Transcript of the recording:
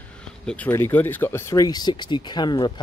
Looks really good. It's got the 360 camera.